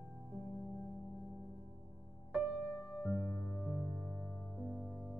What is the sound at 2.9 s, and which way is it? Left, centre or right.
Music, centre.